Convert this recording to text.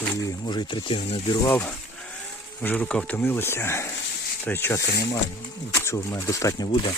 Може, і третину не обірвав. Вже рука втомилася, та й часу немає. Цього в мене достатньо буде.